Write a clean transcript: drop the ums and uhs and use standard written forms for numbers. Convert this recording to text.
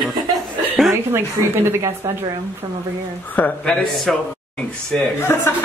Now you can creep into the guest bedroom from over here. That is so f***ing sick.